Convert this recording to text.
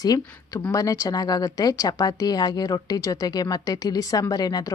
ತುಂಬಾ ಚೆನ್ನಾಗಾಗುತ್ತೆ. ಚಪಾತಿ ಹಾಗೆ ರೊಟ್ಟಿ ಜೊತೆಗೆ ಮತ್ತು ತಿಳಿ ಸಾಂಬಾರು ಏನಾದರೂ.